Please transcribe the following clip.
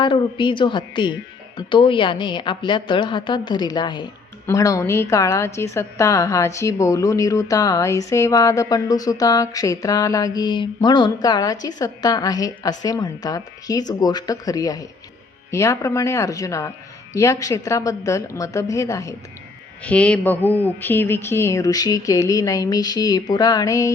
रूपी जो हत्ती तो याने आपल्या तळहातात धरिला आहे. म्हणून काळाची सत्ता हाची बोलू निरुता, ऐसे वाद पंडुसुता क्षेत्रा लागी. म्हणून काळाची सत्ता आहे असे म्हणतात, हीच गोष्ट खरी आहे. याप्रमाणे अर्जुना, या क्षेत्राबद्दल मतभेद आहेत. हे बहु उखी विखी ऋषी केली नैमिषी पुराणे.